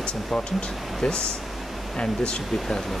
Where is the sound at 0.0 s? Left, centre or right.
Left.